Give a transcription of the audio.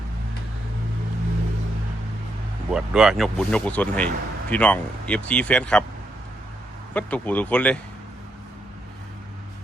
บวชด้วยยกบุญยกกุศลให้พี่น้อง FC แฟนคลับ เบิดทุกผู้ทุกคนเลย